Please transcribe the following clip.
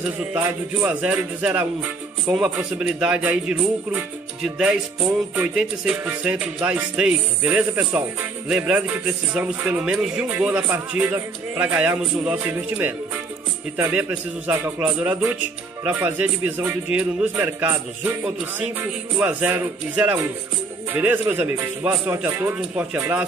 Resultado de 1 a 0 de 0 a 1, com uma possibilidade aí de lucro de 10,86% da stake, beleza, pessoal? Lembrando que precisamos pelo menos de um gol na partida para ganharmos o nosso investimento. E também é preciso usar a calculadora DUT para fazer a divisão do dinheiro nos mercados 1.5, 1 a 0 e 0 a 1. Beleza, meus amigos? Boa sorte a todos, um forte abraço.